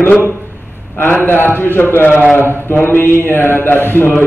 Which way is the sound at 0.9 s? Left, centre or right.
Left.